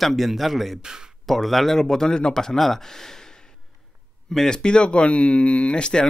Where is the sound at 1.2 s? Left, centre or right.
Centre.